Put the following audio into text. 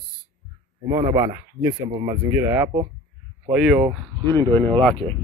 Umeona bwana jinsi ambavyo mazingira yapo. Kwa hiyo hili ndio eneo lake.